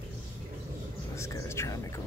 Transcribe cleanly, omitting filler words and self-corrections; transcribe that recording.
This guy's trying to make a